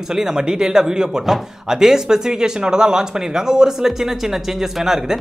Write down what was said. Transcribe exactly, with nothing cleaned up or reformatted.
சொல்லி நம்ம டீடைல்டா வீடியோ போட்டோம். அதே ஸ்பெசிஃபிகேஷனோட தான் லான்ச் பண்ணிருக்காங்க. ஒரு சில சின்ன சின்ன சேஞ்சஸ் வேணா இருக்குது.